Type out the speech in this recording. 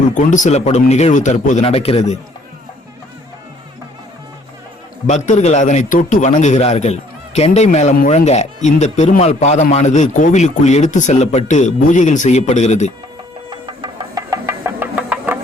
கொண்டு செல்லப்படும் நிகழ்வு தற்போது நடக்கிறது. பக்தர்கள் அதனை தொட்டு வணங்குகிறார்கள். கெண்டை மேளம் முழங்க இந்த பெருமாள் பாதமானது கோவிலுக்குள் எடுத்து செல்லப்பட்டு பூஜைகள் செய்யப்படுகிறது.